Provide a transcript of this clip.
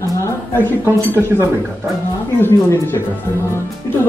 A jak się kończy, to się zamyka, tak? I już wino nie wycieka z tego. I to jest